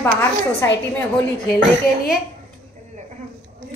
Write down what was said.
बाहर सोसाइटी में होली खेलने के लिए।